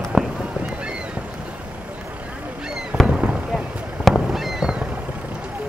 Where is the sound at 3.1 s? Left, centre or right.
Right.